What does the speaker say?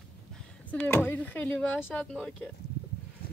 سلیمان، این خیلی وحشتناکه.